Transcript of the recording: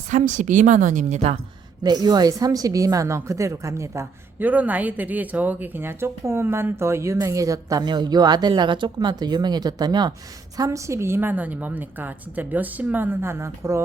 32만원입니다. 네, 이 아이 32만원 그대로 갑니다. 요런 아이들이 저기 그냥 조금만 더 유명해졌다면, 요 아델라가 조금만 더 유명해졌다면 32만원이 뭡니까? 진짜 몇십만원 하는 그런.